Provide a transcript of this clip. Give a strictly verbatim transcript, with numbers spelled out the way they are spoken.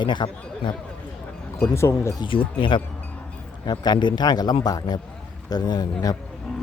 นะครับนะครับ ขนส่งกับสิหยุดนี่ครับ นะครับ การเดินทางก็ลำบากนะครับตอนนั้นนะครับ